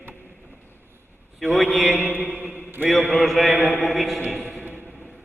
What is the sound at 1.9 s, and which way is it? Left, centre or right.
Mantra, right.